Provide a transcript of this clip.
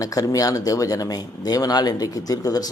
கருமையான தேவஜனமே, தேவனால் இன்றைக்கு தீர்க்கதரிசனம்.